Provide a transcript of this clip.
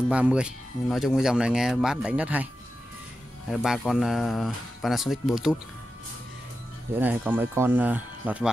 30. Nói chung cái dòng này nghe bass đánh rất hay. Ba con Panasonic Bluetooth. Dưới này có mấy con lọt vặt.